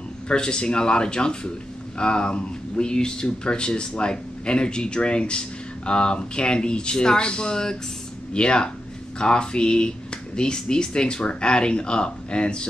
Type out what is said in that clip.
Purchasing a lot of junk food. We used to purchase like energy drinks, candy, chips, Starbucks. Yeah, coffee. These things were adding up, and so.